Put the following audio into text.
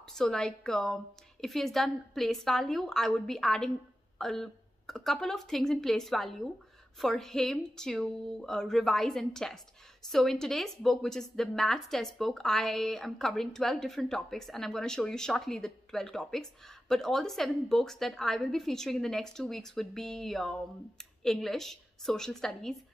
So like if he has done place value, I would be adding a couple of things in place value for him to revise and test. So in today's book, which is the maths Testbook, I am covering 12 different topics, and I'm going to show you shortly the 12 topics. But all the 7 books that I will be featuring in the next 2 weeks would be English, social studies,